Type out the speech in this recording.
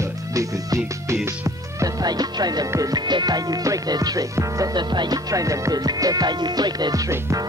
Lick a dick, bitch. That's how you train that bitch. That's how you break that trick. That's how you train that bitch. That's how you break that trick.